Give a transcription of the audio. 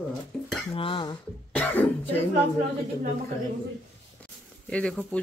हाँ। चलो फुलाओ फुलाओ जल्दी फुलाओ, मैं कर रही हूँ फिर। ये देखो।